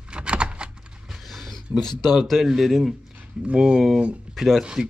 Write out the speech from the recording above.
Bu starterlerin bu plastik.